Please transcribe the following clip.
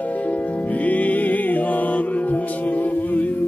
Be unto you.